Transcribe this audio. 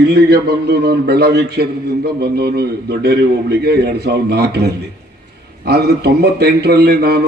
ಇಲ್ಲಿಗೆ ಬಂದು ನಾನು ಬೆಳಗಾವಿ ಕ್ಷೇತ್ರದಿಂದ ಬಂದವನು ದೊಡ್ಡೇರಿ ಹೋಬಳಿಗೆ 2004ರಲ್ಲಿ. ಆದರೆ 98ರಲ್ಲಿ ನಾನು.